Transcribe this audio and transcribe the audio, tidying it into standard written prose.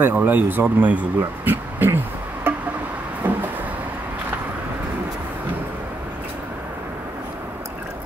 Oleju z odmy i w ogóle.